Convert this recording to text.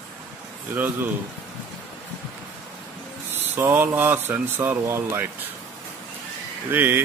ఈరోజు solar sensor wall light. ఇది.